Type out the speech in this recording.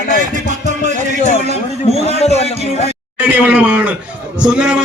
2019 ജയിച്ച വള്ളം മൂന്നാം ട്രാക്കിലൂടെ നേടിയ വള്ളമാണ്. സുന്ദരമായ.